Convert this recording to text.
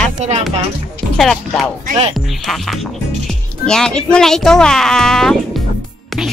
Sarap ba? Masarap daw. Yan, eat mo na ikaw ah.